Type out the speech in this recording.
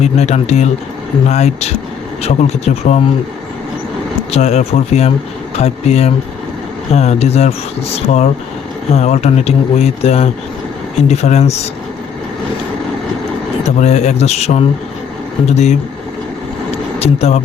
Midnight until night, সকল ক্ষেত্রে from 4 PM, 5 PM। Desire for alternating with indifference। তারপরে exhaustion, যদি চিন্তা ভাবনা।